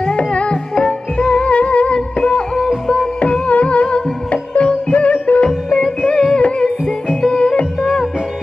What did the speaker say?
Tanpa upama tunggu tumete sing tirta.